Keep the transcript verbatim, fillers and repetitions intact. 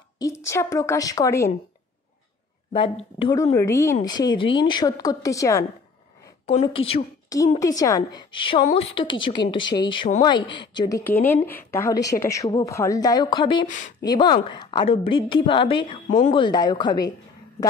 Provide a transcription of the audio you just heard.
ইচ্ছা প্রকাশ করেন বা ধরুন ঋণ, সেই ঋণ শোধ করতে চান, কোনো কিছু কিনতে চান, সমস্ত কিছু কিন্তু সেই সময় যদি কেনেন তাহলে সেটা শুভ ফলদায়ক হবে এবং আরও বৃদ্ধি পাবে, মঙ্গলদায়ক হবে।